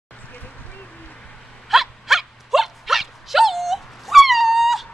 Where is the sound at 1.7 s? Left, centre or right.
Centre.